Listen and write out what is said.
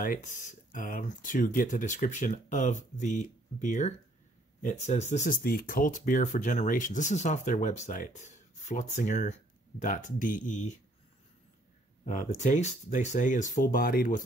To get the description of the beer. It says this is the cult beer for generations. This is off their website, flotzinger.de. The taste, they say, is full-bodied with